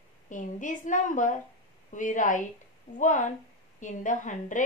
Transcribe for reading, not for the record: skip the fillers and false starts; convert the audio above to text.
In this number, we write 1 in the hundred.